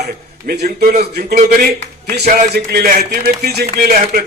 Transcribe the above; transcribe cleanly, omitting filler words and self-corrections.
आहे. मी जिंकलो तरी ती शाळा जिंकलेली आहे, ती व्यक्ती जिंकलेली आहे.